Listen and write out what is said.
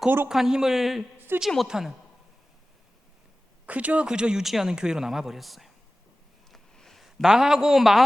거룩한 힘을 쓰지 못하는, 그저 유지하는 교회로 남아버렸어요. 나하고